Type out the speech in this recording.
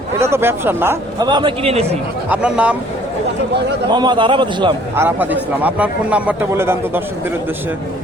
এটা তো ব্যবসার না? বাবা, আমরা কিনে এনেছি। আপনার নাম? মোহাম্মদ আরাফাত ইসলাম। আরাফাত ইসলাম। আপনার ফোন নাম্বারটা বলে দেন তো দর্শকদের উদ্দেশ্যে।